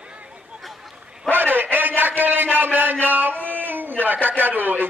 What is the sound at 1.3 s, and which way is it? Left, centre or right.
A man's voice, right.